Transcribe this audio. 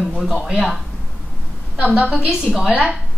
唔會改啊，得唔得？佢幾時改咧？